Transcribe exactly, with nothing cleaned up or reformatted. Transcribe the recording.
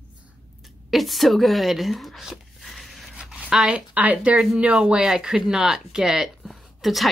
It's so good. I, I, there's no way I could not get the